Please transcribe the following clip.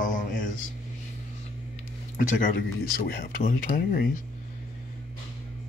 Problem is we take our degrees, so we have 220 degrees.